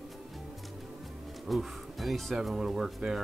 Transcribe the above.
Oof, any 7 would have worked there.